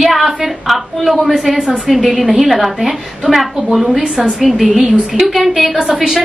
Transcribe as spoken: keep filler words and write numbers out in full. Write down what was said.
या फिर आप उन लोगों में से हैं सनस्क्रीन डेली नहीं लगाते हैं, तो मैं आपको बोलूंगी sunscreen daily use कीजिए। You can take a sufficient.